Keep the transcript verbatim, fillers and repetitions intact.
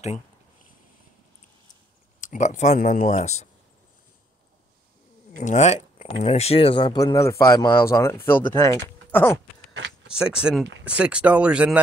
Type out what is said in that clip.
But fun nonetheless. All right, there she is. I put another five miles on it and filled the tank. Oh, six and six dollars and